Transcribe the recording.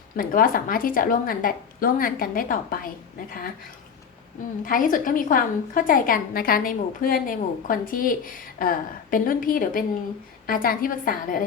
เหมือนกับว่าสามารถที่จะร่วมงานกันได้ต่อไปนะคะ ท้ายที่สุดก็มีความเข้าใจกันนะคะในหมู่เพื่อนในหมู่คนที่ เป็นรุ่นพี่หรือเป็นอาจารย์ที่ปรึกษาหรืออะไร